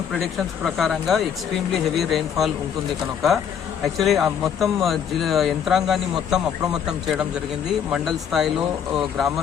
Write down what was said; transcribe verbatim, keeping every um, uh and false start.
Predictions ప్రకారంగా extremely heavy rainfall ఉంటుంది కనుక యాక్చువల్లీ ఆ మొత్తం జిల్లా యంత్రాంగాన్ని మొత్తం అప్రమత్తం చేయడం జరిగింది. మండల్ స్థాయిలో, ఆ, గ్రామ.